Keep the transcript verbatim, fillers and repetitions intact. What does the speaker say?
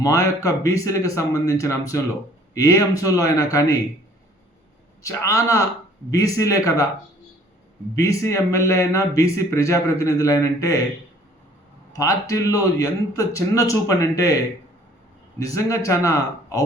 మా యొక్క బీసీలకు సంబంధించిన అంశంలో ఏ అంశంలో అయినా కానీ చాలా బీసీలే కదా, బీసీ ఎమ్మెల్యే అయినా బీసీ ప్రజాప్రతినిధులైనంటే పార్టీల్లో ఎంత చిన్న చూపనంటే నిజంగా చాలా.